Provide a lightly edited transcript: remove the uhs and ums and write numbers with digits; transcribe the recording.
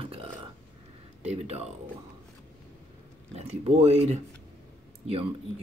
David Dahl, Matthew Boyd,